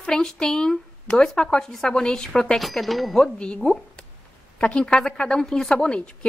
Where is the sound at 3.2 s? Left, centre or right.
Centre.